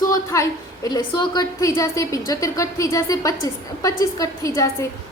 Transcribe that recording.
100 થાય, એટલે 100 કટ થઈ જશે, 75 કટ થઈ જશે, 25 25 કટ થઈ જશે.